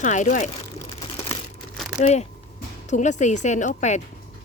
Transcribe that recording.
ขายด้วย เลย ถุงละ4 เซนต์โอ้8